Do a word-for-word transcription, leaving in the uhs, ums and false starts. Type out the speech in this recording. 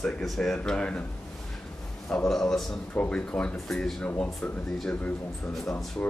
Stick his head round and have a little listen. Probably coined the phrase, you know, one foot in the D J booth, one foot in the dance floor.